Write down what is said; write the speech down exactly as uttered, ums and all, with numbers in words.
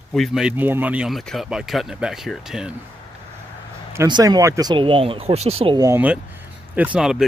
We've made more money on the cut by cutting it back here at ten. And same like this little walnut. Of course, this little walnut, it's not a big